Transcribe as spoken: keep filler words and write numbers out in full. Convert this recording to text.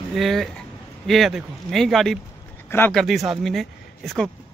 ये ये है देखो, नई गाड़ी ख़राब कर दी इस आदमी ने। इसको।